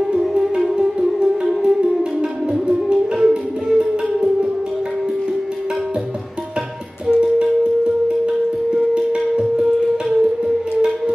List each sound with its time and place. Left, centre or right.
0.3 s music: centre
1.5 s music: centre
7.1 s music: right